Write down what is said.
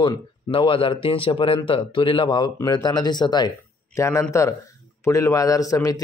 9300पर्यंत तुरीला भाव मिळताना दिसत आहे. त्यानंतर पुढील बाजार समिती.